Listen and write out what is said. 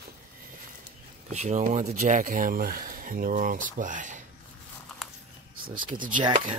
Because you don't want the jackhammer in the wrong spot. So let's get the jackhammer.